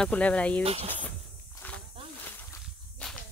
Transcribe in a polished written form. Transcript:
Una culebra ahí, bicho.